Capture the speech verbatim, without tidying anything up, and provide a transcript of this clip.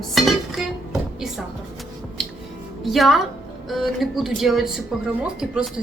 Сливки и сахар. Я э, не буду делать все по граммовке, просто.